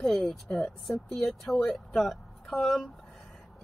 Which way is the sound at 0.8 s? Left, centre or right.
Centre.